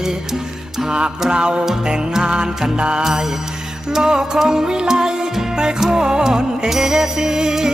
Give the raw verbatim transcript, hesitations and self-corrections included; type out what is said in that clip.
หากเราแต่งงานกันได้ โลกคงวิไลไปโคนเอซี